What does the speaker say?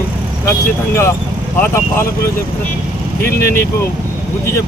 ఖచ్చితంగా పాత పాలకులు చెప్పిన తీరునే నీకు బుద్ధి.